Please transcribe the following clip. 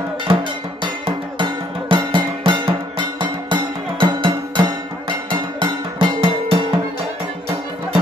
(no speech)